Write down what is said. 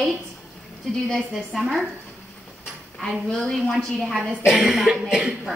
To do this this summer. I really want you to have this done by May 1st.